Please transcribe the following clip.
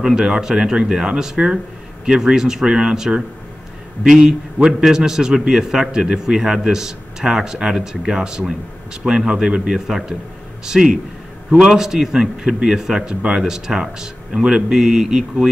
Dioxide entering the atmosphere? Give reasons for your answer. B, what businesses would be affected if we had this tax added to gasoline? Explain how they would be affected. C, who else do you think could be affected by this tax? And would it be equally